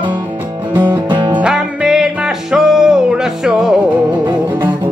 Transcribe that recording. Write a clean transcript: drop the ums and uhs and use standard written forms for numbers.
I made my shoulder sore.